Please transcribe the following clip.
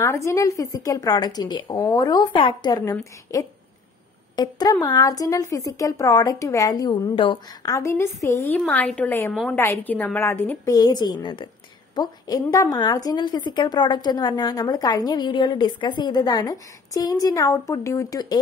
Marginal physical പ്രോഡക്റ്റിന്റെ ഓരോ ഫാക്ടറിനും എത്ര marginal physical product value ഉണ്ടോ അതിന് സെയിം ആയിട്ടുള്ള എമൗണ്ട് ആയിരിക്കും നമ്മൾ അതിന് പേ ചെയ്യുന്നത്. അപ്പോൾ എന്താ marginal physical product എന്ന് പറഞ്ഞാൽ നമ്മൾ കഴിഞ്ഞ വീഡിയോയിൽ ഡിസ്കസ് ചെയ്തതാണ്. Change in output due to